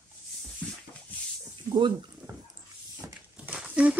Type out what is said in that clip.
Good.